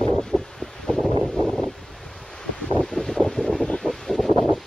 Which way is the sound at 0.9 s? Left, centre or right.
Centre.